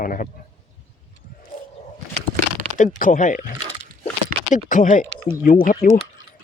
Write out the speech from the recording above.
นะครับ ตึกเข้าให้ ตึกเข้าให้อยู่ครับอยู่